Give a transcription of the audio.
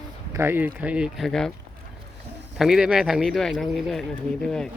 ใครอีกใครอีกครับ ทางนี้ด้วยแม่ทางนี้ด้วยน้องนี้ด้วยทางนี้ด้วย